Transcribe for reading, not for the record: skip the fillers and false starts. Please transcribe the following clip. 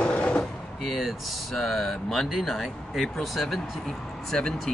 It's Monday night, April 17th.